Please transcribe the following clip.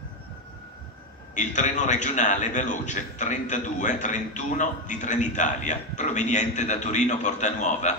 Il treno regionale veloce 3231 di Trenitalia, proveniente da Torino Porta Nuova,